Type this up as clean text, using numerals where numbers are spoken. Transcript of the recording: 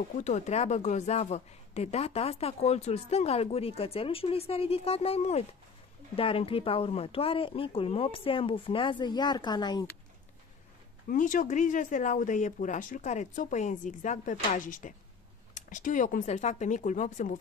Făcut o treabă grozavă. De data asta, colțul stâng al gurii cățelușului s-a ridicat mai mult. Dar în clipa următoare, micul mop se îmbufnează iar ca înainte. Nici o grijă, se laudă iepurașul care țopăie în zigzag pe pajiște. Știu eu cum să-l fac pe micul mop să.